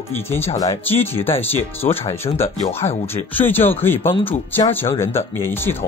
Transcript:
一天下来机体代谢所产生的有害物质。睡觉可以帮助加强人的免疫系统。